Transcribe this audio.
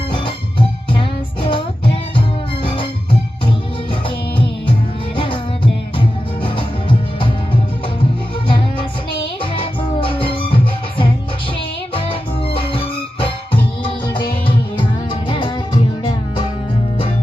నా స్తోత్రమా, నీకే ఆరాధన. నా స్నేహము, సంక్షేమము నీవే ఆరాధ్యుడా.